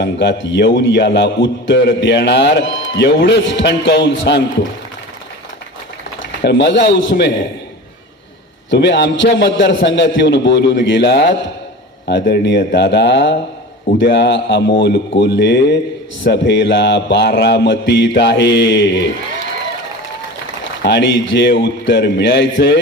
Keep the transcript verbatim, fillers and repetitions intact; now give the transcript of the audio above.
संघात येऊन याला उत्तर देणार, एवढंच ठणकावून सांगतो. कारण मजा उसमें है. तुम्ही आमच्या मतदारसंघात येऊन बोलून गेलात. आदरणीय दादा, उद्या अमोल कोल्हे सभेला बारामतीत आहे आणि जे उत्तर मिळायचंय.